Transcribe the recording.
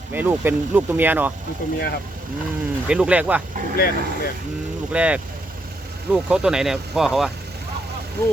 แม่ลูกเป็นลูกตัวเมียเนาะ ลูกตัวเมียครับ เป็นลูกแรกว่ะ ลูกแรกครับลูกแรก ลูกแรก ลูกเขาตัวไหนเนี่ยพ่อเขาอะ ลู